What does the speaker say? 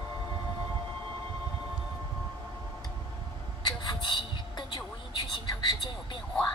蛰伏期根据无音区形成时间有变化。